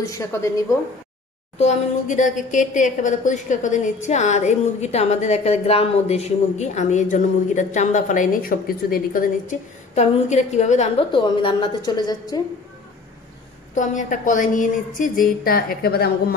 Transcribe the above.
পরিষ্কার করে নিব। তো আমি মুরগিটাকে কেটে একেবারে পরিষ্কার করে নিচ্ছি। আর এই মুরগিটা আমাদের একেবারে গ্রাম ও দেশি মুরগি, আমি এর জন্য মুরগিটার চামড়া ফেলাই নিই, সব কিছু রেডি করে নিচ্ছি। তো আমি মুরগিটা কীভাবে রানবো, তো আমি রান্নাতে চলে যাচ্ছি। তো আমি একটা কড়াই নিয়ে নিচ্ছি, যেটা একেবারে আমাকে।